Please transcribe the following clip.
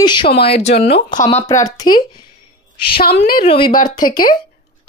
সময়ের জন্য ক্ষমা প্রার্থী। সামনের রবিবার থেকে।